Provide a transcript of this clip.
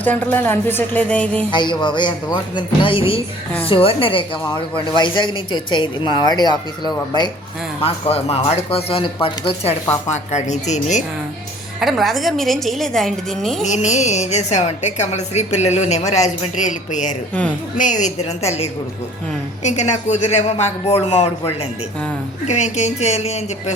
సెంటర్లో అనిపించట్లేదే ఇది. అయ్యో బాబాయ్, ఎంత బాగుంటుంది అనుకున్నా. ఇది సువర్ణరేఖ మామిడి పండు, వైజాగ్ నుంచి వచ్చాయి. ఇది మా వాడి ఆఫీసులో అబ్బాయి మా వాడి కోసం అని పట్టుకొచ్చాడు పాపం అక్కడి నుంచి. అంటే రాధగారు మీరేం చేయలేదా అండి దీన్ని? నేను ఏం చేసామంటే కమలశ్రీ పిల్లలునేమో రాజమండ్రి వెళ్ళిపోయారు, మేము ఇద్దరం తల్లి కొడుకు. ఇంకా నా కూతురేమో మాకు బోల్డు మామిడి పళ్ళు అంది. ఇంక ఇంకేం చేయాలి అని చెప్పేసి.